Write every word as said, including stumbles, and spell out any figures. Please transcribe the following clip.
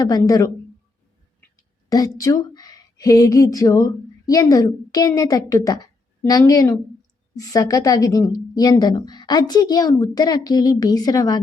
ಬಂದರು. ದಚ್ಚು, ಹೇಗಿದ್ಯೋ ಎಂದರು ಕೆನ್ನೆ ತಟ್ಟುತ್ತಾ. ನಂಗೇನು, ಸಖತ್ತಾಗಿದ್ದೀನಿ ಎಂದನು. ಅಜ್ಜಿಗೆ ಅವನ ಉತ್ತರ ಕೇಳಿ ಬೇಸರವಾಗಿ.